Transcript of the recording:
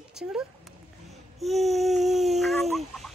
ചിങ്ങടു.